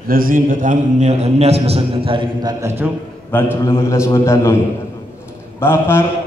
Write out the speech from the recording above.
ለዚህም በጣም የሚያስመሰግን ታሪክ እንዳላቸው በአጭሩ ለመግለጽ እወዳለሁኝ። በአፋር።